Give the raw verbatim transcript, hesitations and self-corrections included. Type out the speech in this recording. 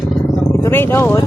Ito rin, oh.